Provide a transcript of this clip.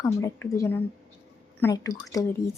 আমরা একটু দুজনে মানে একটু ঘুরতে বেরিয়েছি।